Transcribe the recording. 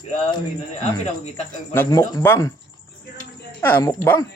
Grabe na. Amin ako gitak ang Nagmukbang. Ah, mukbang.